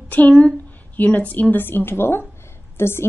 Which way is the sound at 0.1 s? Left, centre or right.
Left.